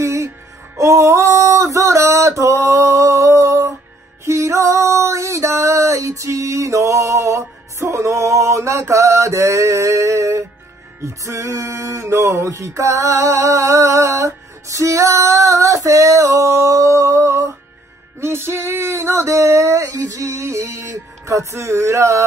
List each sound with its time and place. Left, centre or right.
0.0 s music: right
0.7 s a sound: right
4.2 s music: right
18.2 s music: right